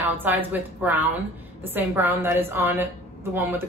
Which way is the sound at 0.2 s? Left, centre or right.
Centre.